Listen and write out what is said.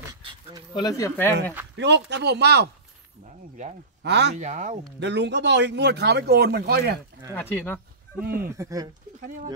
คนละเสียบแป้งไง พี่โอ๊คจะผมเปล่า ยัง ฮะ ไม่ยาว เดี๋ยวลุงก็บอกอีกนวดขาไม่โกนเหมือนค่อยเนี่ย อาชีพเนาะ อืม เขาเรียกว่า